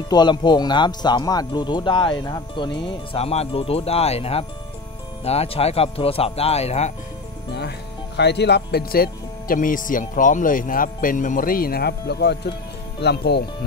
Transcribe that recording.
ตัวลำโพงนะครับสามารถบลูทูธได้นะครับตัวนี้สามารถบลูทูธได้นะครับ นะใช้กับโทรศัพท์ได้นะฮะ นะใครที่รับเป็นเซตจะมีเสียงพร้อมเลยนะครับเป็น memory นะครับแล้วก็ชุดลำโพง